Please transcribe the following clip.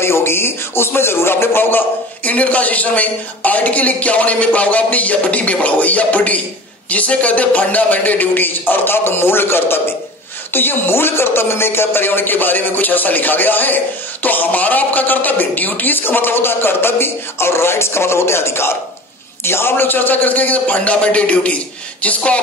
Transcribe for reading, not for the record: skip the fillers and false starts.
होगी उसमें जरूर आपने पढ़ा होगा। इंडियन कॉन्स्टिट्यूशन में आर्टिकल 51 में पढ़ा होगा आपने, एफडी में पढ़ा होगा, एफडी जिसे कहते हैं फंडामेंटल ड्यूटीज अर्थात मूल कर्तव्य। तो ये मूल कर्तव्य में क्या पर्यावरण के बारे में कुछ ऐसा लिखा गया है? तो हमारा आपका कर्तव्य, ड्यूटीज का मतलब होता है कर्तव्य और राइट्स का मतलब होता है अधिकार। यहां हम लोग चर्चा करते हैं फंडामेंटल ड्यूटीज, जिसको।